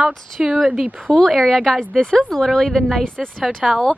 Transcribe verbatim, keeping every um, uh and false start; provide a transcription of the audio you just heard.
Out to the pool area. Guys, this is literally the nicest hotel.